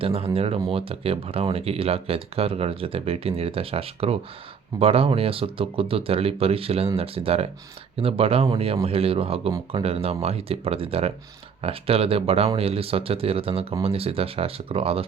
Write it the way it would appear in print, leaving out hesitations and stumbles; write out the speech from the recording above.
ಮಧ್ಯಾಹ್ನ 12:30ಕ್ಕೆ ಬಡಾವಣೆಗೆ ಇಲಾಖೆ ಅಧಿಕಾರಿಗಳ ಜೊತೆ ಭೇಟಿ ನೀಡಿದ ಶಾಸಕರು ಬಡಾವಣೆಯ ಸುತ್ತ ಖುದ್ದು ತೆರಳಿ ಪರಿಶೀಲನೆ ನಡೆಸಿದ್ದಾರೆ. ಇನ್ನು ಬಡಾವಣೆಯ ಮಹಿಳೆಯರು ಹಾಗೂ ಮುಖಂಡರಿಂದ ಮಾಹಿತಿ ಪಡೆದಿದ್ದಾರೆ. ಅಷ್ಟೇ ಅಲ್ಲದೆ ಬಡಾವಣೆಯಲ್ಲಿ ಸ್ವಚ್ಛತೆ ಇರದನ್ನು ಗಮನಿಸಿದ ಶಾಸಕರು ಆದಷ್ಟು.